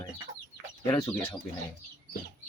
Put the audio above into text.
Ya la suge saohphi nai.